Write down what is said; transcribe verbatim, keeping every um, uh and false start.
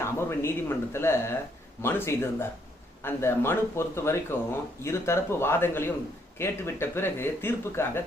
அமர்வு நீதிமன்றத்தில் மனு செய்திருந்தார். அந்த மனு பொறுத்த வரைக்கும் இருதரப்பு வாதங்களையும் கேட்டுவிட்ட பிறகு தீர்ப்புக்காக.